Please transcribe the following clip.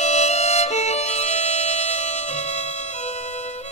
(no speech)